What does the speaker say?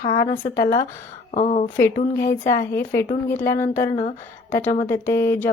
छान असं त्याला फेटून घ्यायचं आहे. फेटून घेतल्यानंतर ना त्याच्यामध्ये ते ज्या